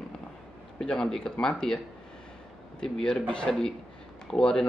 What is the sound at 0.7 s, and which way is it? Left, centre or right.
Speech, centre.